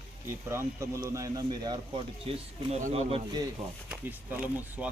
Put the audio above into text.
ఈ ప్రాంతములోనైనా మీరు ఏర్పాటు చేసుకున్నారు కాబట్టి ఈ స్థలము.